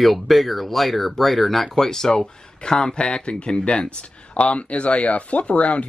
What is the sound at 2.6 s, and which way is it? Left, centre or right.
Speech, left.